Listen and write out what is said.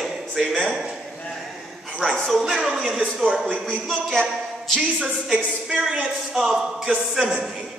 Amen? Amen. All right, so literally and historically, we look at Jesus' experience of Gethsemane.